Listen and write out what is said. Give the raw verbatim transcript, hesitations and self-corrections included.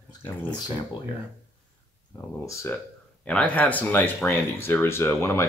Let's get a little sample here. A little sip. And I've had some nice brandies. There was uh, one of my